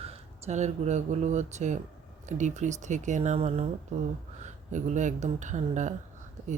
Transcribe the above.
চালের গুঁড়াগুলো হচ্ছে deep fridge থেকে নামানো, তো এগুলো একদম ঠান্ডা। এই।